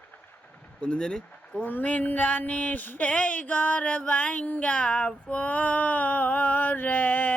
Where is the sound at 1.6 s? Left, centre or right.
Left.